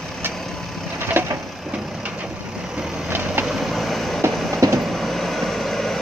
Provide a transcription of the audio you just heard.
(no speech)